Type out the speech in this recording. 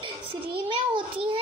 Free में होती हैं।